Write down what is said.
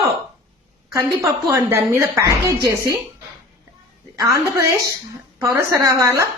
కందిపప్పు అని దాని మీద ప్యాకేజ్ చేసి ఆంధ్రప్రదేశ్ పౌర సరఫరాల.